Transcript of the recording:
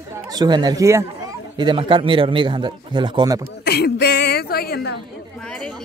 Sus energías y de mascar. Mire, hormigas, anda, se las come pues. De eso ahí andaba.